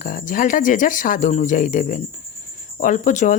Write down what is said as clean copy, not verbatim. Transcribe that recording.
ঝালটা যে যার স্বাদ অনুযায়ী দেবেন। অল্প জল।